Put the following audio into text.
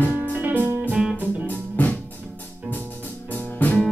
(no speech)